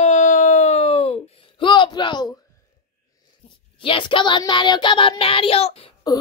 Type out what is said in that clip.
Oh, bro. Yes, come on, Mario, come on, Mario.